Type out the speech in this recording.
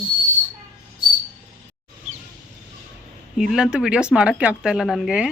ಇಲ್ಲಂತೂ videos ಮಾಡೋಕ್ಕೆ ಆಗ್ತಾ ಇಲ್ಲ ನನಗೆ.